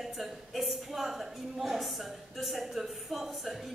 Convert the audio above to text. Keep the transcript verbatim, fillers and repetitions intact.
Espoir immense, de cette force.